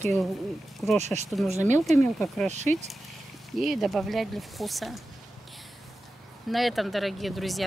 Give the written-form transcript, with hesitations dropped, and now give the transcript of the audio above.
Кроши, что нужно мелко-мелко крошить и добавлять для вкуса. На этом, дорогие друзья,